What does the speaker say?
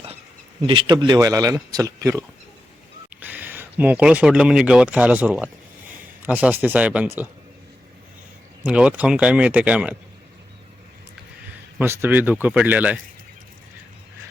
Disturb व्हायला लागला ना. चल फिरू. मोकळं सोडलं म्हणजे गवत खायला सुरुवात, असं असते साहेबांचं. गवत खाऊन काय मिळते काय माहीत. मस्त बी धुकं पडलेलं आहे.